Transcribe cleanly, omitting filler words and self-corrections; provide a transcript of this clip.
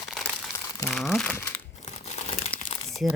Так.